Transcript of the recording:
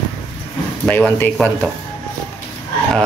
Buy one take one to.